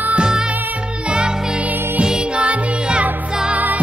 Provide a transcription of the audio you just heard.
I'm laughing on the outside.